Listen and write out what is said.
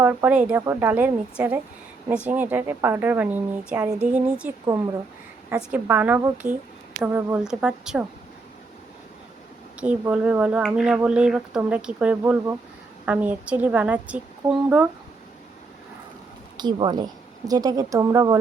হওয়ার পরে এই দেখো ডালের মিক্সচারে মেশিনে এটাকে পাউডার বানিয়ে নিয়েছি। আর এদিকে নিয়েছি কুমড়ো। আজকে বানাবো কি তোমরা বলতে পারছো? কি বলবে বলো? আমি না বললেই বা তোমরা কি করে বলবো? আমি অ্যাকচুয়ালি বানাচ্ছি কুমড়োর কি বলে, যেটাকে তোমরা বলো।